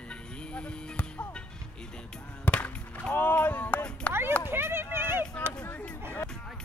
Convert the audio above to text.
Are you kidding me?